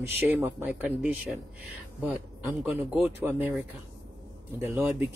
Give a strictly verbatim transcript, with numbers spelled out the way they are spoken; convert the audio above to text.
Shame of my condition, but I'm gonna go to America. And the Lord began.